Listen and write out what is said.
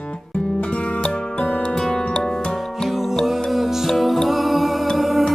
You work so hard.